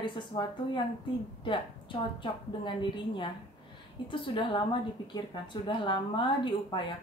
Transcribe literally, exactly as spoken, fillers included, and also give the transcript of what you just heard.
Sesuatu yang tidak cocok dengan dirinya, itu sudah lama dipikirkan, sudah lama diupayakan.